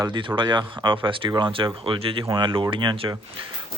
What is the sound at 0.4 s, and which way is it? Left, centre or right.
Speech, right.